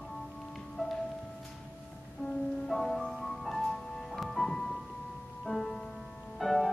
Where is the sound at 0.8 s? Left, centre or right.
Centre.